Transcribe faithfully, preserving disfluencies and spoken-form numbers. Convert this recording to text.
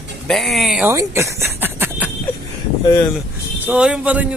Bang! Oink! Ayan. So, ayun pa rin yung